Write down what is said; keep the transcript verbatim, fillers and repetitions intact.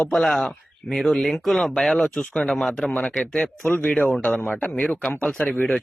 లోపల మీరు లింకులో బయోలో చూసుకుంటే మాత్రం మనకైతే ఫుల్ వీడియో ఉంటుంది అనమాట. మీరు కంపల్సరీ వీడియో.